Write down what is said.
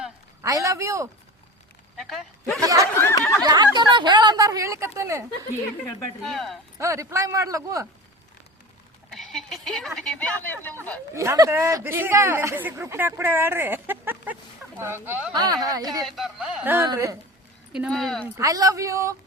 I love you. ಯಾಕೆನ ಹೇಳಂದಾರ, ಹೇಳಿಕತ್ತೇನೆ. ಹಾ, reply ಮಾಡ್ ಲಘು. ನಮ್ದು ಬಿಸಿ ಬಿಸಿ ಗ್ರೂಪ್ನ್ಯಾಗ ಕೂಡ ಬ್ಯಾಡ್ರಿ. ಹಾ ಹಾ ಇದು. I love you.